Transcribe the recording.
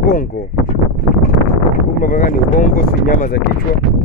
Ubongo huu mnavyoona ni ubongo, si nyama za kichwa.